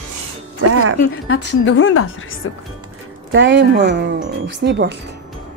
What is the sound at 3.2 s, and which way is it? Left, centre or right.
Speech, right.